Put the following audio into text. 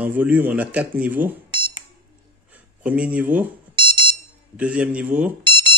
En volume, on a 4 niveaux. Premier niveau, deuxième niveau,